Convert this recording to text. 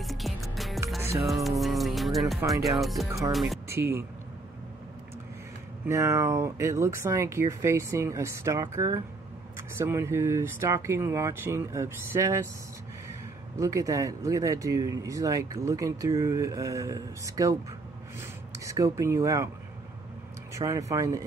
So we're going to find out the karmic tea. Now, it looks like you're facing a stalker. Someone who's stalking, watching, obsessed. Look at that. Look at that dude. He's like looking through a scope, scoping you out, trying to find the